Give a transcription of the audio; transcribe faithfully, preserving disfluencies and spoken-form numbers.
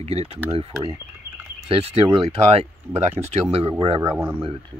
Get it to move for you. So it's still really tight, but I can still move it wherever I want to move it to.